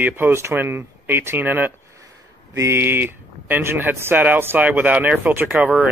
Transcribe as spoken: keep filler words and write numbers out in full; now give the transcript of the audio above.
Opposed twin eighteen in it. The engine had sat outside without an air filter cover.